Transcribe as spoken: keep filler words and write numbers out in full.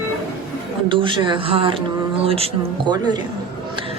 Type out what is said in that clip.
У дуже гарному молочному кольорі.